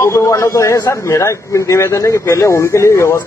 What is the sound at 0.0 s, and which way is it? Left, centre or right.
A man's voice, left.